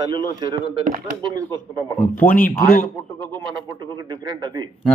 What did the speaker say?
తల్లిలో శరీరం ధరించుకొని భూమి మీదకి వస్తున్నాం మనం. పోనీ ఇప్పుడు ఆయన పుట్టుకకు మన పుట్టుకకు డిఫరెంట్ అది.